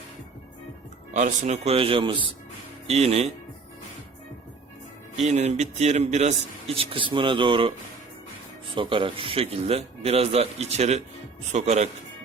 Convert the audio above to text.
Arasına koyacağımız iğneyi iğnenin bittiği yerin biraz iç kısmına doğru sokarak, şu şekilde biraz daha içeri sokarak.